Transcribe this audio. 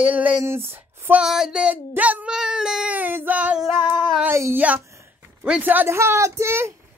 Silence, for the devil is a liar. Richard Harty.